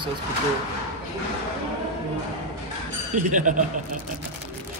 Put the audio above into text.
That's for sure. Yeah.